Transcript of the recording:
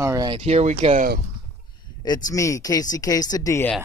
Alright, here we go. It's me, Casey Quesadilla.